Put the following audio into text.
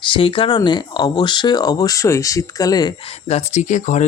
সেই কারণে অবশ্যই অবশ্যই শীতকালে গাছটিকে ঘরের।